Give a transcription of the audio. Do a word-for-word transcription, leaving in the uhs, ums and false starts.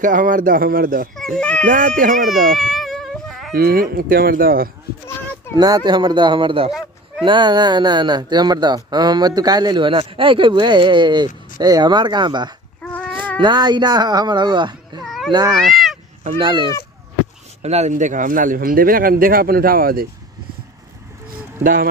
हमार द, हमार द ना, ते हमर द, हम्म ते हमर द ना, ते हमर द, हमर द ना ना ना ना, ते हमर द। हम तू काहे ले लू ना? ए कहि ए ए ए ए हमार कहाँ बा? ना ई ना हमर हुआ ना, हम ना ले, हम ना ले। देखा, हम ना ले, हम देबे ना। देखा, अपन उठावा दे दा।